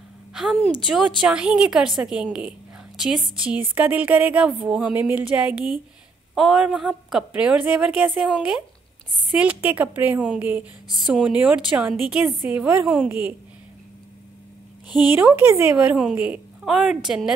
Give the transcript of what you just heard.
हम जो चाहेंगे कर सकेंगे, जिस चीज़ का दिल करेगा वो हमें मिल जाएगी। और वहाँ कपड़े और जेवर कैसे होंगे? सिल्क के कपड़े होंगे, सोने और चांदी के जेवर होंगे, हीरों के जेवर होंगे और जन्नत।